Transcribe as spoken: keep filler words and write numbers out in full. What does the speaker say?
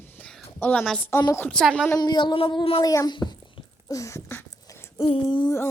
Olamaz. Onu kurtarmanın bir yolunu bulmalıyım.